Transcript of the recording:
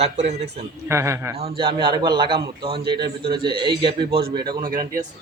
দাগ করে দেখছেন? হ্যাঁ হ্যাঁ হ্যাঁ। এখন যে আমি আরেকবার লাগামু, তখন যে এটার ভিতরে যে এই গ্যাপই বসবে, এটা কোনো গ্যারান্টি আছে?